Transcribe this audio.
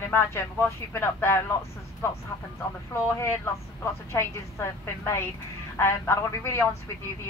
Imagine. Whilst you've been up there, lots happened on the floor here, lots of changes have been made. And I want to be really honest with you, the